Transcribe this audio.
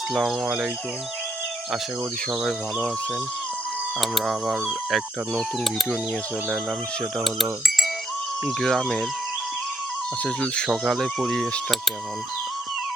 আসসালামু আলাইকুম। আশা করি সবাই ভালো আছেন। আমরা আবার একটা নতুন ভিডিও নিয়ে চলে এলাম, সেটা হলো গ্রামের আসলে সকালে পরিবেশটা কেমন।